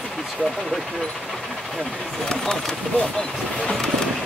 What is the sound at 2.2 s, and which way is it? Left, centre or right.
Speech, centre.